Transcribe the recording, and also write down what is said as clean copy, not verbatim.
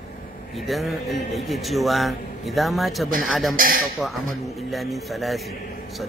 Idan da yake cewa idza mata bin adam inqata amalu illa min thalathin.